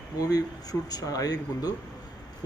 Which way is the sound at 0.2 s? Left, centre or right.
Left.